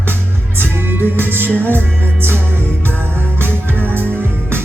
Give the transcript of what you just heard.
ที่ดึงฉันและใจมาใกล้ๆ